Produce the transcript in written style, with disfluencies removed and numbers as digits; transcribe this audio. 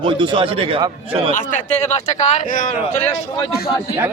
280 টাকা সময়। আস্তে আস্তে, এই মাছটা কার? চলে যাও, সময় 280।